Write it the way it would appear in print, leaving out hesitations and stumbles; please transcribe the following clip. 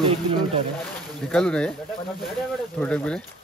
1 kilometre है। निकालू नहीं थोड़े टाइम के लिए।